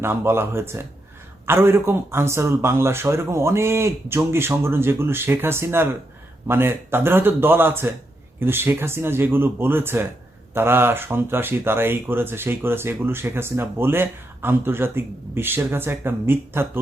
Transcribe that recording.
নাম বলা হয়েছে। আরও এরকম আনসারুল বাংলা সহ এরকম অনেক জঙ্গি সংগঠন যেগুলো শেখ হাসিনার, মানে তাদের হয়তো দল আছে, কিন্তু শেখ হাসিনা যেগুলো বলেছে তারা সন্ত্রাসী, তারা এই করেছে সেই করেছে, এগুলো শেখ হাসিনা বলে আন্তর্জাতিক বিশ্বের কাছে একটা মিথ্যা।